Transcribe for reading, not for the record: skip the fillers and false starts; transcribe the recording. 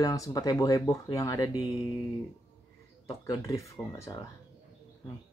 Yang sempat heboh-heboh yang ada di Tokyo Drift kalau nggak salah. Nih.